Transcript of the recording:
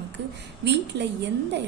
நமக்கு வீட்டில் எந்த